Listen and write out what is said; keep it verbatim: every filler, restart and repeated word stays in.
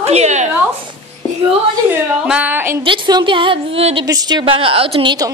Ik hoor je wel. Maar in dit filmpje hebben we de bestuurbare auto niet.